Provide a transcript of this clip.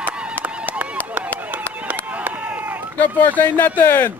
Go for it, ain't nothing.